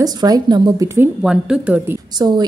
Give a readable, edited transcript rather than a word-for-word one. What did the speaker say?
Write number between 1 to 30. So